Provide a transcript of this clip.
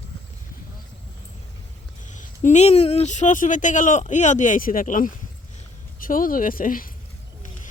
মিম শ্বশুর বাড়িতে গেল, ইয়া দিয়ে আইছি দেখলাম সবুজ গেছে।